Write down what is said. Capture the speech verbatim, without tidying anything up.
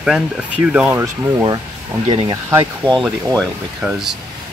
Spend a few dollars more on getting a high quality oil, because